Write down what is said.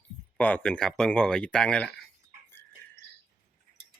พ่อขึ้นขับเบิ่งพ่อก็อีตั้งได้ละ